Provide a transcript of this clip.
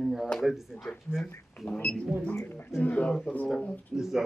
Ladies and gentlemen. Good afternoon.